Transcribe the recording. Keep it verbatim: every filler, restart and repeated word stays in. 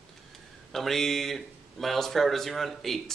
How many miles per hour does he run? Eight.